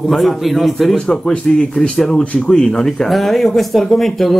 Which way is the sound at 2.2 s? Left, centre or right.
Left.